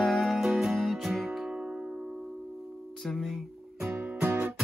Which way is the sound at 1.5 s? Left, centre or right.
Right.